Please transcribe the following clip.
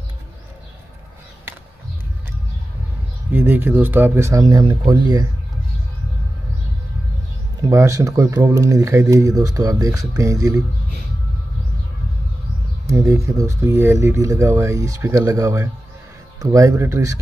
ये देखिए दोस्तों, आपके सामने हमने खोल लिया है। बाहर से तो कोई प्रॉब्लम नहीं दिखाई दे रही है दोस्तों, आप देख सकते हैं इजीली। ये देखिए दोस्तों, ये LED लगा हुआ है, ये स्पीकर लगा हुआ है। तो वाइब्रेटर इसके।